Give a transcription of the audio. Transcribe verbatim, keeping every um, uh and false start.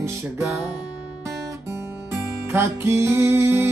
Chegar. Caqui.